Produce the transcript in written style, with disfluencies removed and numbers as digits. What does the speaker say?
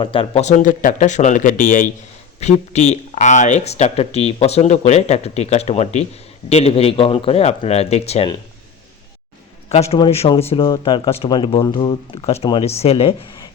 তার পছন্দের tractor Sonalika DI 50 RX ট্রাক্টরটি পছন্দ করে ট্রাক্টরটি কাস্টমারটি ডেলিভারি গ্রহণ করে আপনারা দেখছেন। কাস্টমারের সঙ্গে ছিল তার কাস্টমারের বন্ধু, কাস্টমারের ছেলে।